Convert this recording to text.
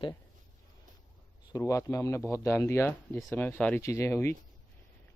है। शुरुआत में हमने बहुत ध्यान दिया जिस समय सारी चीज़ें हुई।